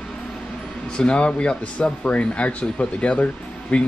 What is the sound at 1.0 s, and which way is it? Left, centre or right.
Speech, centre.